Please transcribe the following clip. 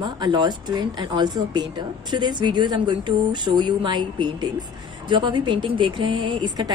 A law student and also a painter. Through these videos, I'm going to show you my paintings. जो आप अभी painting देख रहे हैं, इसका